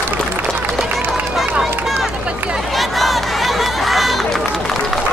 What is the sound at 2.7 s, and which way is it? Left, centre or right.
Crowd, centre.